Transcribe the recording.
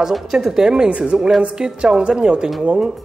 Trên thực tế mình sử dụng lens kit trong rất nhiều tình huống.